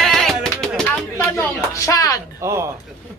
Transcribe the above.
Ang tanong, Chad. Oh.